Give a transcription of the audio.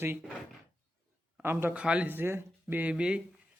આમ તો ખાલી છે બે બે.